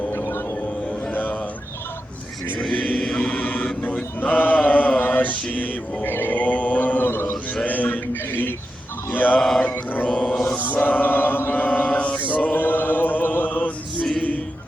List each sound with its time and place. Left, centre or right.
0.1 s vehicle: left
1.1 s a sound: left
2.6 s chant: left
3.0 s chant: centre
3.2 s chant: left
4.2 s mantra: left
6.3 s mantra: left
7.0 s chant: left
7.6 s male singing: left
9.1 s mantra: left
10.1 s mantra: left
10.6 s chant: left
11.6 s mantra: left
12.3 s chant: left